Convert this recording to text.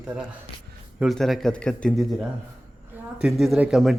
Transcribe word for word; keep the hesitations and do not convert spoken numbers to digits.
ಥರ ಇವಳ ಥರ ಕತ್ ಕತ್ ತಿಂದಿದ್ದೀರಾ? ತಿಂದಿದ್ರೆ ಕಮೆಂಟ್.